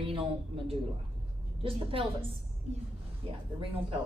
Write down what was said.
Renal medulla. Just the pelvis. Yeah, the renal pelvis.